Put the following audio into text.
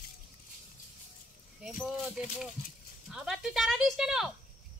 দেবো দেবো। আবার তুই তাড়া দিস কেন?